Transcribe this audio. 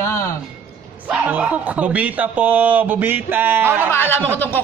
Oh, bubita po, bubita. Ako na maalaman ko tong.